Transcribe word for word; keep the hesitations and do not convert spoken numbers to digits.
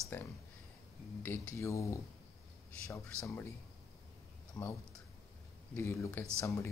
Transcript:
Them, did you shout at somebody the mouth? Did you look at somebody?